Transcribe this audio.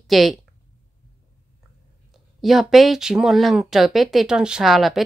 Ces yog peb tsis muaj leeg raws peb tej roj ntsha los peb.